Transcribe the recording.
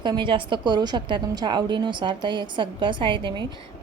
कमी जास्त करू शकता तुमच्या आवडीनुसार. तर हे सगळं साहित्य मी.